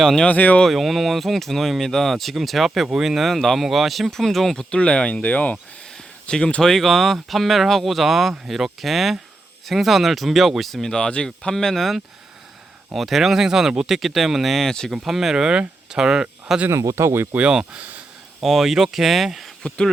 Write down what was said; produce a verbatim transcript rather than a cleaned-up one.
안녕하세요. 영호농원 송준호입니다. 지금 제 앞에 보이는 나무가 신품종 붓들레아인데요. 지금 저희가 판매를 하고자 이렇게 생산을 준비하고 있습니다. 아직 판매는 어, 대량 생산을 못했기 때문에 지금 판매를 잘 하지는 못하고 있고요. 어, 이렇게 붓둘